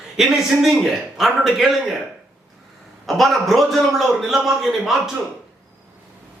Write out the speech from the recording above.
என்னை சிந்திங்க, ஆண்டவர்ட்ட கேளுங்க, அப்பா நான் புரோஜனம் உள்ள ஒரு நிலமாக என்னை மாற்றும்.